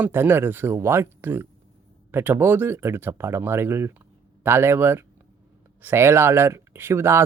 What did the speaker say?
தென்னரசு வாழ்த்து பெற்றபோது எடுத்த படம். அருகில் தலைவர், செயலாளர் சிவதாஸ்.